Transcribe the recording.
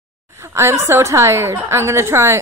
I'm so tired. I'm gonna try.